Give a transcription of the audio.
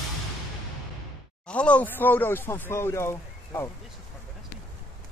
Hallo Frodo's van Frodo. Oh.